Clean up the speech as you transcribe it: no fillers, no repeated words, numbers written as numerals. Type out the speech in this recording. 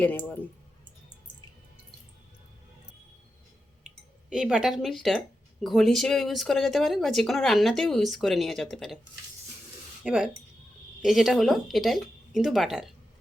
নেব আমি। এই বাটার মিল্কটা ঘোল হিসেবে ইউজ করা যেতে পারে বা যে কোনো রান্নাতেও ইউজ করে নেওয়া যেতে পারে। এবার এই যেটা হলো এটাই কিন্তু বাটার।